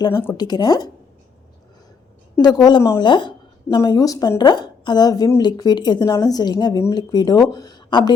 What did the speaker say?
நான் கொட்டிக்கிறேன். இந்த கோல மாவில் நம்ம யூஸ் பண்ணுற, அதாவது விம் லிக்விட் எதுனாலும் சரிங்க, விம் லிக்விடோ அப்படி.